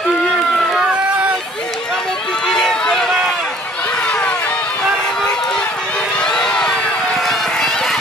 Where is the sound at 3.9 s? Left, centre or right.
Centre.